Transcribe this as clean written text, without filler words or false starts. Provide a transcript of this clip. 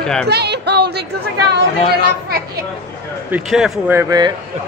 Let him hold it because I can't hold it enough. Be careful here, mate.